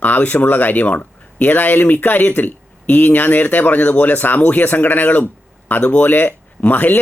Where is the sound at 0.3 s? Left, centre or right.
Left.